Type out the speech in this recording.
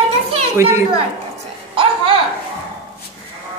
ওইদিকে। হ্যাঁ।